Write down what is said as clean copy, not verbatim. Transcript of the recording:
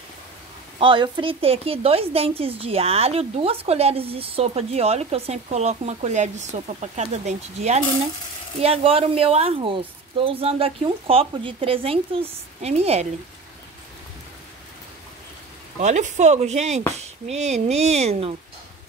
Ó, eu fritei aqui 2 dentes de alho, 2 colheres de sopa de óleo, que eu sempre coloco uma colher de sopa para cada dente de alho, né? E agora o meu arroz. Tô usando aqui um copo de 300 ml. Olha o fogo, gente. Menino.